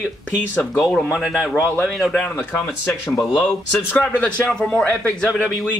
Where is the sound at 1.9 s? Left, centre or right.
Centre.